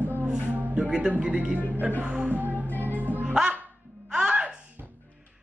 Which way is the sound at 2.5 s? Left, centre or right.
Left.